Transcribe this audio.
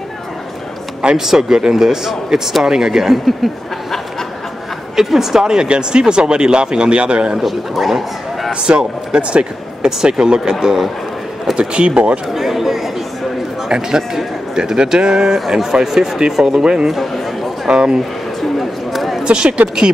I'm so good in this. It's starting again. It's been starting again. Steve was already laughing on the other end of the corner. So let's take a look at the keyboard. And look, da da da da, N550 for the win. It's a chiclet keyboard.